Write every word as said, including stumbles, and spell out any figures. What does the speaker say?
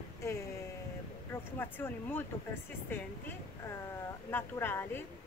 E profumazioni molto persistenti, eh, naturali.